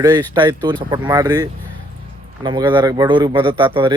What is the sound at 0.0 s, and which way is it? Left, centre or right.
Speech, centre.